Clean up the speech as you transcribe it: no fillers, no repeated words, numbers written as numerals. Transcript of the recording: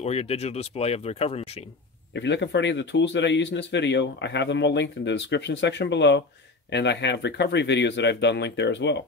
or your digital display of the recovery machine. If you're looking for any of the tools that I use in this video, I have them all linked in the description section below, and I have recovery videos that I've done linked there as well.